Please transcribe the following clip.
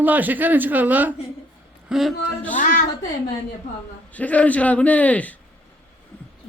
La şekerini çıkar la. Bu arada bunu pata hemen yaparlar. Şekerini çıkar Güneş.